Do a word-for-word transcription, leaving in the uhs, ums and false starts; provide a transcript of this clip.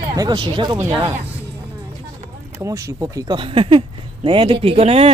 Mấy con xì sao có một nhà có một xì bộ皮có nè tôi皮có nè.